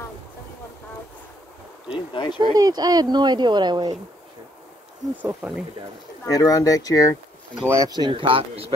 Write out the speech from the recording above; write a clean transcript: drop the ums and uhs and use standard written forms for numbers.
71 pounds. See, nice, right? At that age, I had no idea what I weighed. That's so funny. Adirondack chair, collapsing cot.